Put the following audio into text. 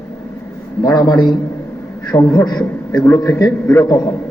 মারামারি, সংঘর্ষ এগুলো থেকে বিরত হন।